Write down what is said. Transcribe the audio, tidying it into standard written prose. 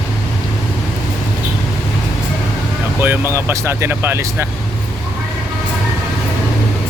Yan po yung mga bus natin na paalis na.